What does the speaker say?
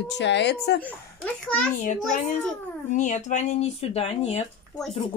Получается. Нет, Ваня. Нет, Ваня, не сюда, нет. Другой.